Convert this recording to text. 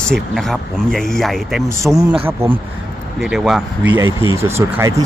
10 นะครับผมใหญ่ ๆ เต็มซุ้มนะครับผม เรียกได้ว่า VIP สุดๆ ใครที่